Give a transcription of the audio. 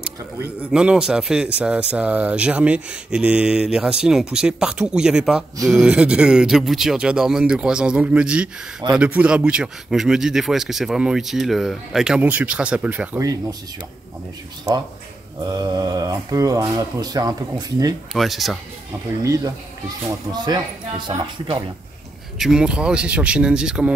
Ça pourrit? Non, non, ça a germé et les racines ont poussé partout où il n'y avait pas de bouture, tu vois, d'hormones de croissance. Donc je me dis, enfin de poudre à bouture. Donc je me dis des fois, est-ce que c'est vraiment utile? Avec un bon substrat, ça peut le faire, quoi. Oui, non, c'est sûr. Un bon substrat. Un peu une atmosphère un peu confinée. Ouais, c'est ça. Un peu humide, question atmosphère, et ça marche super bien. Tu me montreras aussi sur le Chinensis comment